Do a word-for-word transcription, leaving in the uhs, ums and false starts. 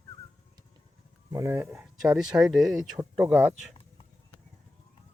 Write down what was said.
মানে চারি সাইডে এই ছোট্ট গাছ।